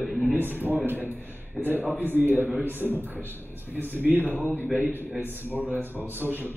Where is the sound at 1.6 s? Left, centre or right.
Centre.